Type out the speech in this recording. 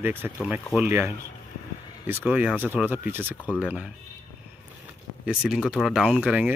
देख सकते हो मैं खोल लिया है इसको, यहाँ से थोड़ा सा पीछे से खोल देना है। ये सीलिंग को थोड़ा डाउन करेंगे।